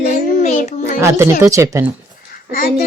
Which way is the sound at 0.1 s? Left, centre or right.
Left.